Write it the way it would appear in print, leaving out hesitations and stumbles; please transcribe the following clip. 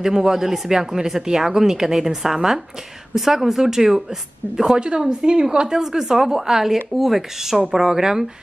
Idem u vodu ili sa Biankom ili sa Tiagom, nikad ne idem sama. U svakom slučaju, hoću da vam snimim hotelsku sobu, ali je uvek show program.